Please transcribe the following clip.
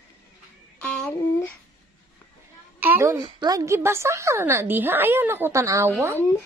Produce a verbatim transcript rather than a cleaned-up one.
N N Don, lagi basahan na diha. Ayaw na ko tan-awa. N.